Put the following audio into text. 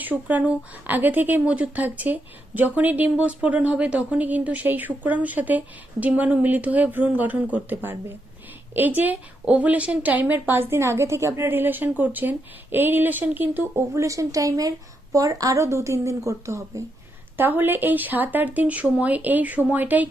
শুক্রাণু আগে থেকেই মজুদ থাকছে, যখনই ডিম্বস্ফোটন হবে তখনই কিন্তু সেই শুক্রাণুর সাথে ডিম্বাণু মিলিত হয়ে ভ্রূণ গঠন করতে পারবে। এই যে ওভুলেশন টাইমের 5 দিন আগে থেকে আপনারা রিলেশন করছেন, এই রিলেশন কিন্তু ওভুলেশন টাইমের পর আরও 2-3 দিন করতে হবে। তাহলে এই 7-8 দিন সময়, এই সময়টাই।